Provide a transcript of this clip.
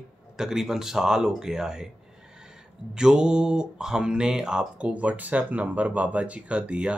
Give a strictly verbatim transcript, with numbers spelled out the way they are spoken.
तकरीबन साल हो गया है। जो हमने आपको व्हाट्सएप नंबर बाबा जी का दिया।